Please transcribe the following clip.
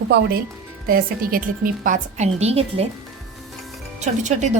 खूप आवडेल. त्यासाठी घेतलेत मी 5 अंडी घेतले, छोटे छोटे.